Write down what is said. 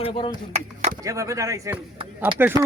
বরণ সঙ্গীত যেভাবে দাঁড়াইছেন। আপনি শুরু।